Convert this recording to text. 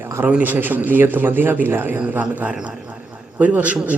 അറവിന് ശേഷം നിയ്യത്ത് മതിയാവില്ല എന്നതാണ് കാരണം. ഒരു വർഷം.